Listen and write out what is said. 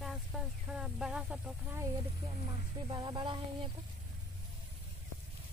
आसपास थोड़ा बड़ा सा पोखरा है, ये देखिए माछ भी बड़ा बड़ा है यहाँ पर।